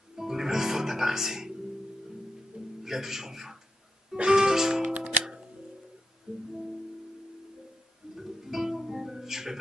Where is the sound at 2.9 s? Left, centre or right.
Centre.